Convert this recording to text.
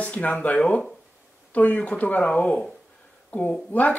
好きなんだよという事柄をこう分